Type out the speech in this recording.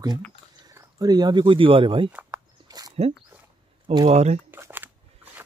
अरे यहाँ भी कोई दीवार है भाई, है वो आ रहे।